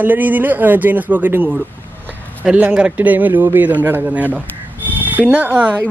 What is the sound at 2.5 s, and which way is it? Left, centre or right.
A man's voice, centre.